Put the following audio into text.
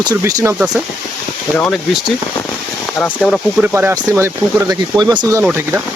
প্রচুর বৃষ্টি নামতেছে, এখানে অনেক বৃষ্টি। আর আজকে আমরা পুকুরে পাড়ে আসছি, মানে পুকুরে দেখি কই মাছ উজান ওঠে কিনা।